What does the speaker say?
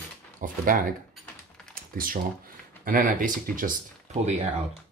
of the bag, the straw, and then I basically just pull the air out.